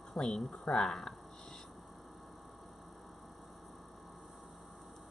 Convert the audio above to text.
Plane crash.